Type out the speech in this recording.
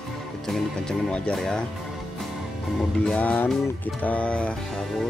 Kencengin wajar ya. Kemudian kita harus